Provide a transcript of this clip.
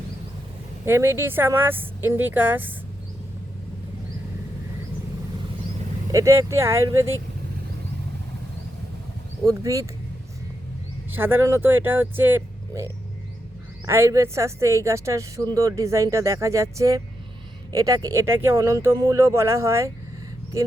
হেমিডিসামাস indicus, এটা একটি আয়ুর্বেদিক উদ্ভিদ। সাধারণত এটা হচ্ছে আয়ুর্বেদ শাস্ত্রে এই গাছটার সুন্দর ডিজাইনটা দেখা যাচ্ছে। এটাকে অনন্তমূলও বলা হয়।